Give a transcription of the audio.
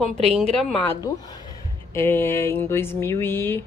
Comprei em Gramado, em 2000 e...